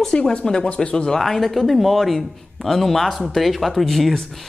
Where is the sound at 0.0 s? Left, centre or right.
Centre.